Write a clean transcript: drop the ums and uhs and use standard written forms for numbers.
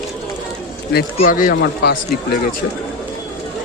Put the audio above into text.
একটু আগেই আমার পা স্লিপ লেগেছে।